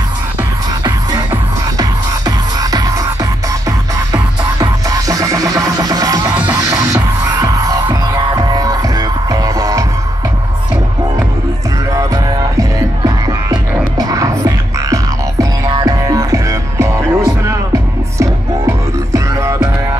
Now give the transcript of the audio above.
Kan I huske den her?